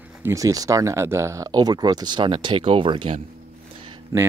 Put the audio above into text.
You can see it's starting to, the overgrowth is starting to take over again. Now,